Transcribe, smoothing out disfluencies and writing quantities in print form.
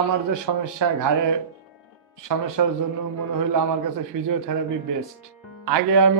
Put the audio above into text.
আমার যে সমস্যা, ঘাড়ে সমস্যার জন্য মনে হইলো আমার কাছে ফিজিওথেরাপি বেস্ট। আগে আমি